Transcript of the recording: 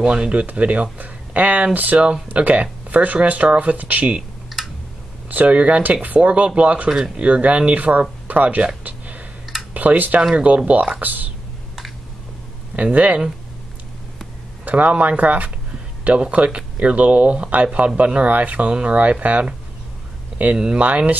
Want to do with the video. And so, okay, first we're going to start off with the cheat. So you're going to take 4 gold blocks, which you're going to need for our project. Place down your gold blocks. And then come out of Minecraft, double click your little iPod button or iPhone or iPad. In mine is